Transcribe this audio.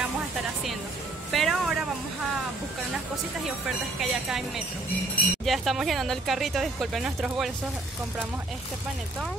Vamos a estar haciendo. Pero ahora vamos a buscar unas cositas y ofertas que hay acá en Metro. Ya estamos llenando el carrito, disculpen nuestros bolsos. Compramos este panetón.